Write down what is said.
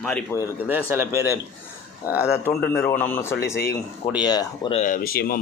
மாறி போயிருக்குது. சில பேர் அதை தொண்டு நிறுவனம்னு சொல்லி செய்யக்கூடிய ஒரு விஷயமும்.